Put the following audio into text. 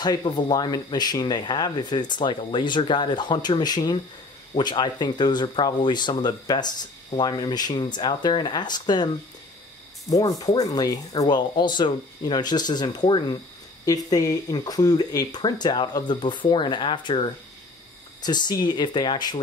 Type of alignment machine they have, if it's like a laser guided Hunter machine, which I think those are probably some of the best alignment machines out there, and ask them, more importantly, or well, also, you know, just as important, if they include a printout of the before and after to see if they actually